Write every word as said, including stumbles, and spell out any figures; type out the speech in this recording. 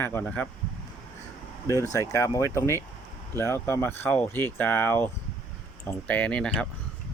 ก่อนนะครับ เดินใส่กาวมาไว้ตรงนี้ แล้วก็มาเข้าที่กาว ของแต่นี่นะครับ